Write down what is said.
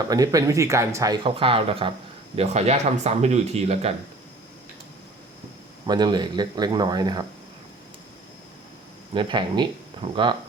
อันนี้เป็นวิธีการใช้คร่าวๆนะครับ เดี๋ยวขออนุญาตทำซ้ำให้ดูอีกทีแล้วกัน มันยังเหลืออีกเล็กเล็กน้อยนะครับ ในแผงนี้ผมก็